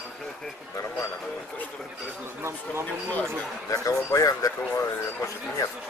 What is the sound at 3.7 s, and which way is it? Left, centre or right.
Speech, left.